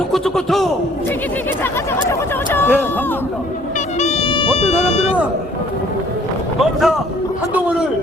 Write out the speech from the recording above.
초코초코초! 네, 감사합니다. 어떤 사람들은 검사 한동훈을.